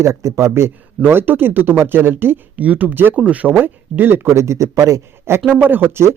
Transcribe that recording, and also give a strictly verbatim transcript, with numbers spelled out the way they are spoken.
রাখতে পারবে, নয়তো কিন্তু তোমার চ্যানেলটি ইউটিউব যে কোনো সময় ডিলিট করে দিতে পারে। এক নম্বরে হচ্ছে।